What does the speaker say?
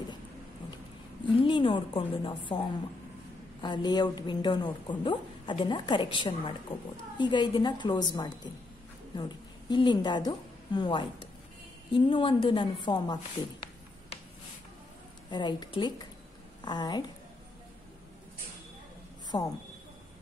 ನೋಡಿ, ಇಲ್ಲಿ ನೋಡಿಕೊಂಡು ನಾವು form layout window ನೋಡಿಕೊಂಡು ಅದನ್ನು ಕರೆಕ್ಷನ್ ಮಾಡ್ಕೋಬೋದು. ಈಗ ಇದನ್ನು ಕ್ಲೋಸ್ ಮಾಡ್ತೀನಿ. ನೋಡಿ, ಇಲ್ಲಿಂದ ಅದು ಮೂವ್ ಆಯಿತು. ಇನ್ನೂ ಒಂದು ನಾನು ಫಾರ್ಮ್ ಹಾಕ್ತೀನಿ. Right click, add form.